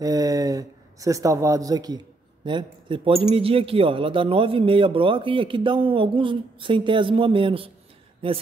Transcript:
sextavados aqui, né? Você pode medir aqui, ó, ela dá 9,5 a broca e aqui dá alguns centésimos a menos, né?